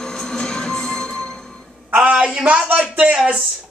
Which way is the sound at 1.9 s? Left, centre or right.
Right.